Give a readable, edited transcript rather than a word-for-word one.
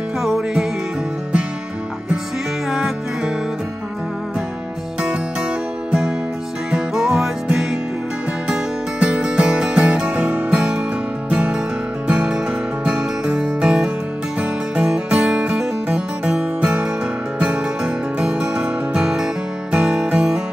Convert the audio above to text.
Cody, I can see her through the pines, saying, boys, be good.